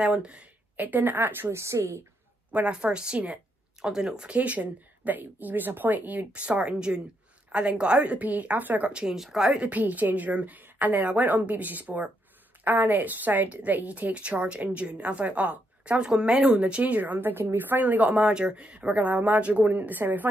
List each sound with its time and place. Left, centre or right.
0.0 s a woman's voice: centre
0.7 s a woman's voice: right
1.5 s a woman's voice: right
2.5 s a woman's voice: right
4.3 s a woman's voice: right
8.0 s a woman's voice: right
8.9 s speech: centre
9.6 s a woman's voice: right
16.8 s a woman's voice: right
18.2 s a woman's voice: centre; by 20.2 s right